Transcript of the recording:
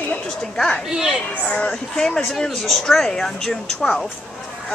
Interesting guy. He is. He came in as a stray on June 12th.